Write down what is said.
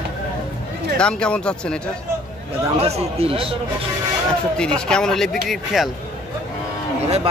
দাম কেমন চাচ্ছেন এটা? দাম চাচ্ছি 30। 130। কেমন হলে বিক্রির খেয়াল?